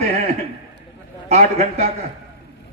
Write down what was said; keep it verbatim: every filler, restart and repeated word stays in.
हैं आठ घंटा का।